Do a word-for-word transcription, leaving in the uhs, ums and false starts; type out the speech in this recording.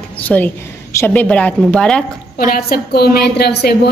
Sorry शब बारात मुबारक। और आप सबको मेरी तरफ से बहुत।